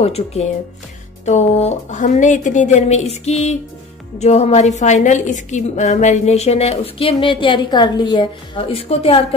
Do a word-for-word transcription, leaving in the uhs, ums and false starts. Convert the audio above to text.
हो चुके हैं। तो हमने इतनी देर में इसकी जो हमारी फाइनल इसकी मैरिनेशन है उसकी हमने तैयारी कर ली है। इसको तैयार।